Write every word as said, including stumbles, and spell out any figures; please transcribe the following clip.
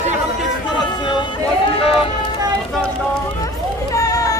함께 지켜봐 주세요. 고맙습니다. 감사합니다.